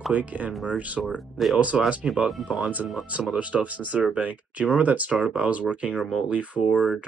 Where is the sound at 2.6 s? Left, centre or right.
Right.